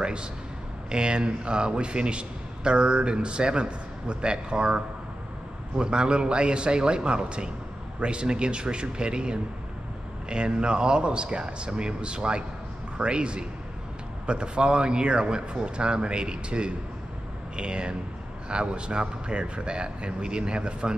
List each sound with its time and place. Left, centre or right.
0.0 s a man's voice: right